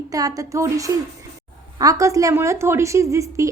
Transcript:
तर आता थोडीशी आकसल्यामुळं थोडीशीच दिसती.